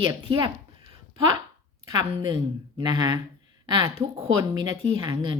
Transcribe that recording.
รียบเทียบ เพราะคำหนึ่งนะคะทุกคนมีหน้าที่หาเงิน